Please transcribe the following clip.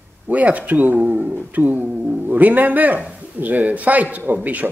We have to remember the fight of Bishop.